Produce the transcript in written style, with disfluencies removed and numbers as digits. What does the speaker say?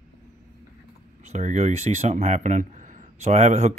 So there you go, you see something happening. So I have it hooked